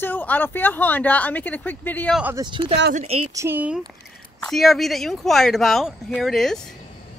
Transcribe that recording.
Sue, AutoFair Honda. I'm making a quick video of this 2018 CR-V that you inquired about. Here it is.